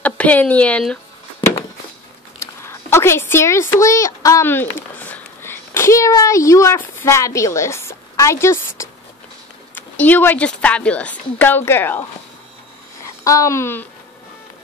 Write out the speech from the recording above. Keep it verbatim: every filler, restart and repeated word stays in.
Opinion. Okay, seriously, um, Kira, you are fabulous. I just, you are just fabulous. Go girl. Um,